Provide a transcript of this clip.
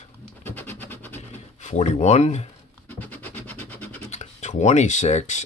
41, 26,